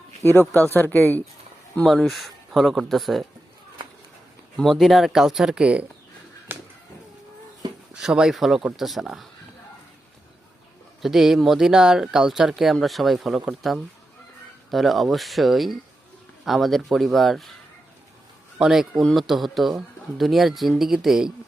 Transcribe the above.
Europe কালচারকেই মানুষ follow করতেছে, মদিনার কালচারকে সবাই ফলো করতেছে না। যদি মদিনার কালচারকে আমরা সবাই ফলো করতাম, তাহলে অবশ্যই আমাদের পরিবার অনেক উন্নত হতো। দুনিয়ার জিন্দিগিতেই।